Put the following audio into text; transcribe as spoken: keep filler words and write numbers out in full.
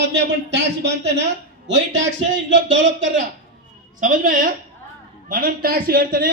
में अपन टैक्स बांधते ना, वही टैक्स है इन लोग डेवलप कर रहा। समझ में आया? మనం ట్యాక్స్ కడితేనే.